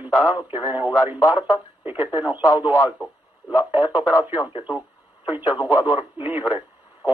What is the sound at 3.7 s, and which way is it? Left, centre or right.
Speech, right.